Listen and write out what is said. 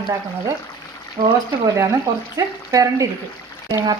ഉണ്ടാക്കുന്നത്. റോസ്റ്റ് പോലെയാണ്, കുറച്ച് പെരണ്ടിരിക്കും. തേങ്ങാ.